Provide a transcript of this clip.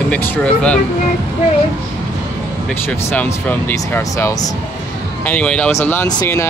A mixture of sounds from these carousels. Anyway, that was a Lansing and